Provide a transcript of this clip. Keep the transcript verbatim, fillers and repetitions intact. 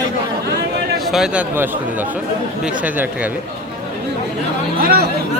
ছয় দাঁত বয়স কিন্তু দর্শক, বিগ সাইজের একটা গাভি।